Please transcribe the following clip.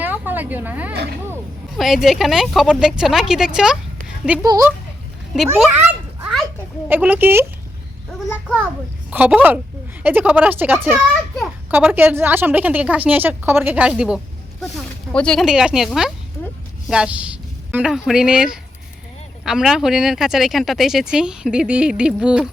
এই যে এখানে খবর দেখছো না, কি দেখছো দিব্যু? দিব্যু, এগুলো কি খবর? এই যে খবর আসছে কাছে, খবরকে আস, আমরা এখান থেকে ঘাস নিয়ে এসে খবরকে ঘাস দিব। ওই যে এখান থেকে ঘাস নিয়ে আসবো। হ্যাঁ, ঘাস। আমরা হরিণের খাঁচার এখানটাতে এসেছি। দিদি, দিব্যু।